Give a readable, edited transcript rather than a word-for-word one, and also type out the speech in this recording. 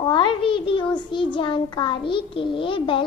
और वीडियोस की जानकारी के लिए बेल।